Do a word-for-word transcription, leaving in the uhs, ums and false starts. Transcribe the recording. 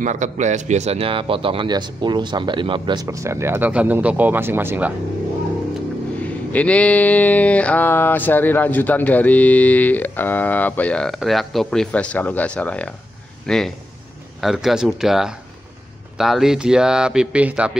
Marketplace biasanya potongan ya sepuluh sampai lima belas persen ya, tergantung toko masing-masing lah. Ini uh, seri lanjutan dari uh, apa ya, Reacto Prives kalau nggak salah ya. Nih, harga sudah, tali dia pipih tapi